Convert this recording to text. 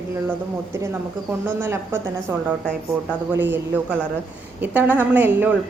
ുള്ളതും ഒത്തിരി നമുക്ക് കൊണ്ടുവന്നാൽ അപ്പം തന്നെ സോൾഡ് ഔട്ടായി പോകട്ടെ. അതുപോലെ യെല്ലോ കളറ്, ഇത്തവണ നമ്മൾ യെല്ലോ.